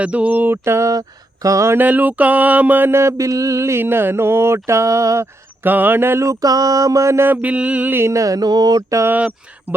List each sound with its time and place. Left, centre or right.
0.0 s mantra: centre; by 1.7 s right
1.7 s mantra: right
5.6 s music: right
6.4 s mantra: right
7.3 s music: centre
8.1 s mantra: right
9.0 s music: centre